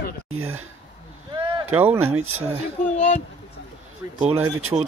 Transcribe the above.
Yeah. Goal now, it's ball over towards.